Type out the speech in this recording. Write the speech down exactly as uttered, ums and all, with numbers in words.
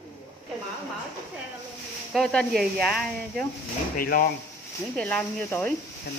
Mở mở chiếc xe ra luôn. Cô tên gì vậy chú? Nguyễn Thị Loan. Nguyễn Thị Loan nhiêu tuổi? Sinh.